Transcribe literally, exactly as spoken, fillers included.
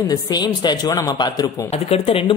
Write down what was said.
இந்த சேம் ஸ்டாச்சுவை நம்ம பார்த்திருப்போம். அதுக்கடுத்த ரெண்டு.